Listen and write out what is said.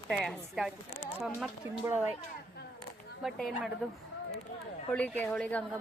ಹೊಟ್ಟೆ ಹಸಿತಾಯ್ತು, ಚೆನ್ನಾಗಿ ತಿನ್ಬಿಡೋದೈ. ಬಟ್ ಏನು ಮಾಡೋದು, ಹೋಳಿಗೆ ಗಂಗಮ್ಮ.